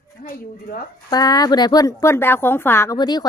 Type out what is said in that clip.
ให้อยู่อยู่หรอก ป้าผู้ใดเพิ่นไปเอาของฝากเอาพอดี